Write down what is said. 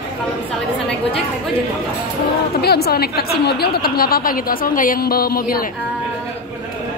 Kalau misalnya bisa naik Gojek, naik Gojek. Oh, tapi kalau misalnya naik taksi mobil tetap nggak apa-apa gitu, asal nggak yang bawa mobilnya.